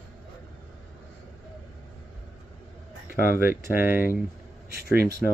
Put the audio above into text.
Convict Tang, Extreme Snow.